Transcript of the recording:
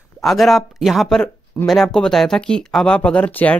अगर आप यहाँ पर, मैंने आपको बताया था कि अब आप अगर चैट